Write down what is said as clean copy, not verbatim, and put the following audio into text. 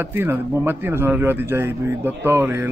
Di buon mattino sono arrivati già i dottori.